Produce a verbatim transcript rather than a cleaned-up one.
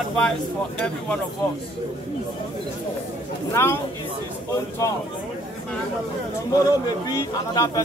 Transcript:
Advice for every one of us. Now is his own turn. Tomorrow may be another person.